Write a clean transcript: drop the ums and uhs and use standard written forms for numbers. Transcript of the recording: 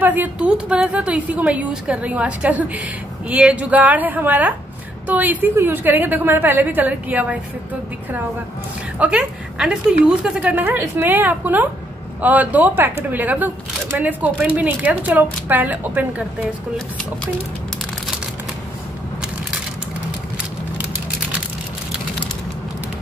पास ये tooth brush है तो इसी को मैं यूज कर रही हूँ आजकल, ये जुगाड़ है हमारा, तो इसी को यूज करेंगे। देखो मैंने पहले भी कलर किया हुआ है, इससे तो दिख रहा होगा। ओके, एंड इसको यूज कैसे करना है, इसमें आपको ना दो पैकेट मिलेगा। तो मैंने इसको ओपन भी नहीं किया, तो चलो पहले ओपन करते हैं इसको। Let's open.